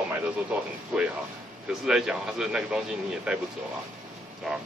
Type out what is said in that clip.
买的时候都很贵哈，可是来讲的话是那个东西你也带不走啊，啊。